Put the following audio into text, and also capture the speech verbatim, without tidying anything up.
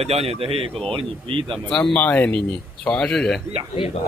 教练这些个罗的你，你怎么？咱妈呀你你全是人。哎呀。